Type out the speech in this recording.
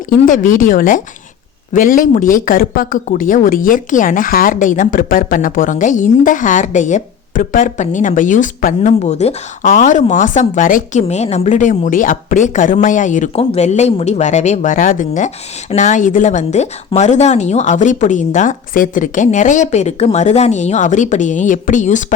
இந்த வீடியோவில் வெள்ளை முடியை கருப்பாக்கக்கூடிய ஒரு இயற்கையான ஹேர் டை தான் ப்ரிப்பேர் பண்ண போகிறோங்க. இந்த ஹேர் டையை ப்ரிப்பேர் பண்ணி நம்ம யூஸ் பண்ணும்போது 6 மாதம் வரைக்குமே நம்மளுடைய முடி அப்படியே கருமையாக இருக்கும். வெள்ளை முடி வரவே வராதுங்க. நான் இதில் வந்து மருதாணியும் அவரிப்பொடியும் தான் சேர்த்துருக்கேன். நிறைய பேருக்கு மருதாணியையும் அவரிப்பொடியையும் எப்படி யூஸ்